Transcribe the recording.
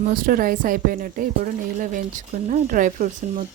Almost rice అయిపోయినట్టే. ఇప్పుడు నెయ్యిలో వేయించుకున్న డ్రై ఫ్రూట్స్ని మొత్తం.